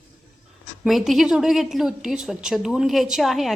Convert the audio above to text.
मेथी ही जुडी घेतली होती, स्वच्छ धुवून घ्यायची आहे.